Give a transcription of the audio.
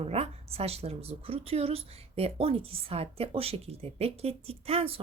Saçlarımızı kurutuyoruz ve 12 saatte o şekilde beklettikten sonra.